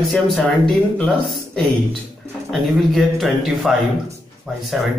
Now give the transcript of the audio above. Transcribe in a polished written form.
LCM 17 plus 8, and you will get 25 by 17.